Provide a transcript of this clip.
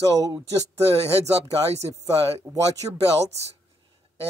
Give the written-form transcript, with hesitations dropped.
So just a heads up, guys, if watch your belts.